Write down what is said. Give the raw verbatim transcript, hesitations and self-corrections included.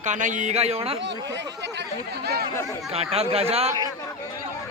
ಕಾನ ಈಗ ಯೋಣ ಕಾಟಾದ ಗಜ.